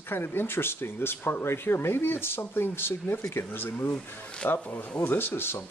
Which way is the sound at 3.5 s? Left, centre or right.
Left.